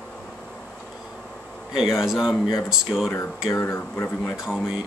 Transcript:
Hey guys, I'm your average Skillet or Garrett or whatever you want to call me.